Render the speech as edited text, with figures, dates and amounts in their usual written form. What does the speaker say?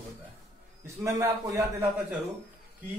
होता है। इसमें मैं आपको याद दिलाता चलूं कि।